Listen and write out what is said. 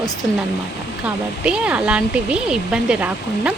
వస్తుందన్నమాట. కాబట్టి అలాంటివి ఇబ్బంది రాకుండా.